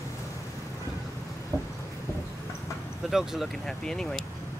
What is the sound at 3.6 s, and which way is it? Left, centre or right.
Speech, centre.